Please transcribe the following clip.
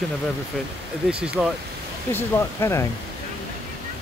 Of everything. This is like Penang.